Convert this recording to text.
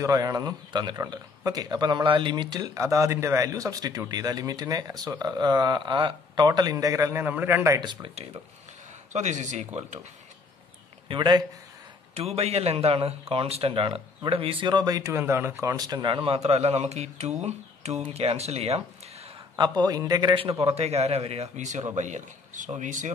ആണെന്നും തന്നിട്ടുണ്ട്. ഓക്കെ, അപ്പോൾ നമ്മൾ ആ ലിമിറ്റിൽ അതാതിന്റെ വാല്യൂ സബ്സ്റ്റിറ്റ്യൂട്ട് ചെയ്ത് ആ ലിമിറ്റിനെ, ആ ടോട്ടൽ ഇൻ്റഗ്രലിനെ നമ്മൾ രണ്ടായിട്ട് സ്പ്ലിറ്റ് ചെയ്തു. So this is equal to, ഇവിടെ 2 ബൈ എൽ എന്താണ്? കോൺസ്റ്റൻ്റ് ആണ്. ഇവിടെ V0 by 2 എന്താണ്? കോൺസ്റ്റൻ്റ് ആണ്. മാത്രമല്ല നമുക്ക് ഈ 2ഉം 2ഉം ക്യാൻസൽ ചെയ്യാം. അപ്പോൾ ഇൻ്റഗ്രേഷന് പുറത്തേക്ക് ആരാ വരിക? V0 by L. So V0.